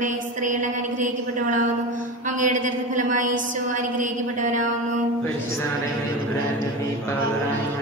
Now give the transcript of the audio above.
സ്ത്രീകൾ അങ്ങ് അനുഗ്രഹിക്കപ്പെട്ടവളാവുന്നു. അങ്ങയുടെ ഉദരത്തിൻ ഫലമായി ഈശോ അനുഗ്രഹിക്കപ്പെട്ടവനാവുന്നു. പരിശുദ്ധ മറിയമേ, തമ്പുരാന്റെ അമ്മേ, പാപികളായ.